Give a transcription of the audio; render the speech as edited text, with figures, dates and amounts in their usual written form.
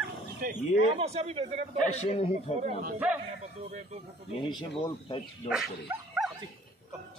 ये ऐसे नहीं फेंकना, यहीं से बॉल फेंक दो करो।